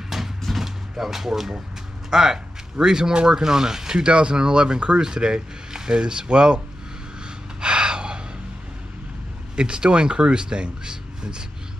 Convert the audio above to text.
That was horrible. All right, the reason we're working on a 2011 Cruze today is, well, it's doing Cruze things. It's